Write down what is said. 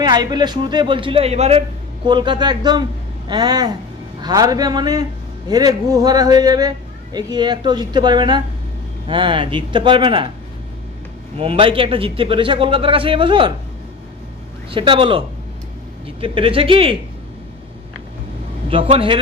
আইপিএলের শুরুতেই বলছিল এবারের কলকাতা একদম হ্যাঁ হারবে, মানে হেরে গু হরা হয়ে যাবে, এ কি একটাও জিততে পারবে না। হ্যাঁ, জিততে পারবে না। মুম্বাই কি একটা জিততে পেরেছে কলকাতার কাছে এবছর? সেটা বলো, জিততে পেরেছে কি? যখন হেরে